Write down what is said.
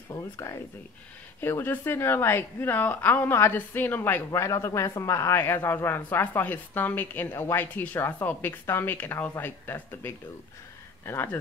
Fool is crazy. He was just sitting there like, you know, I don't know. I just seen him like right off the glance of my eye as I was running. So I saw his stomach in a white t-shirt. I saw a big stomach and I was like, that's the big dude. And I just